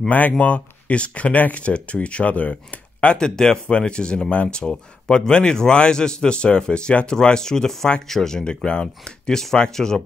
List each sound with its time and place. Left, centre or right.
0.4 s speech: left